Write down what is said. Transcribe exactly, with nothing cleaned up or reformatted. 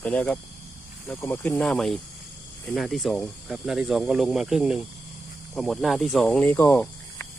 ไปแล้วครับ แล้วก็มาขึ้นหน้าใหม่ เป็นหน้าที่สองครับหน้าที่สองก็ลงมาครึ่งหนึ่ง พอหมดหน้าที่สองนี้ก็